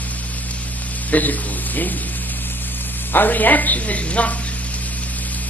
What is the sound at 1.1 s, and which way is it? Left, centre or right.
Speech, left.